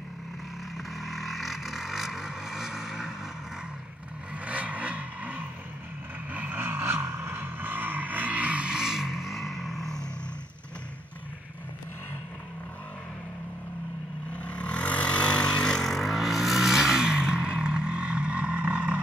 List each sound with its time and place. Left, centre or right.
1.0 s vehicle: centre
4.5 s vehicle: right; by 10.0 s centre
14.3 s vehicle: left; by 18.9 s right